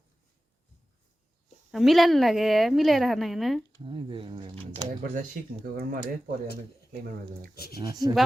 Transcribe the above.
Milan লাগে, মিলাই রাখা নাই না। একবার যা শিখ মুখে মারে, পরে আমি ক্লেমের মাঝে। আচ্ছা।